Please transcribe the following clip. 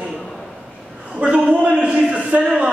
Or the woman who sees the center line.